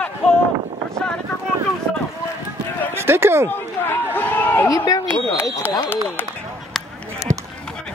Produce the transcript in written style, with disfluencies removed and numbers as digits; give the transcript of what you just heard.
Stick him. You barely even ate your food.